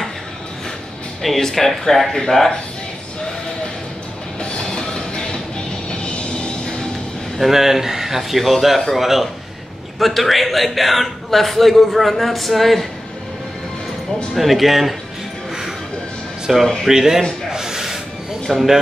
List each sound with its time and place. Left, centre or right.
1.2 s speech: centre
4.4 s music: left
7.3 s a man's voice: centre
14.3 s a man's voice: centre
16.5 s speech: centre
17.5 s a sound: centre
18.5 s a man's voice: centre